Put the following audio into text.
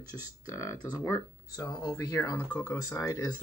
It just doesn't work. So over here on the Coco side is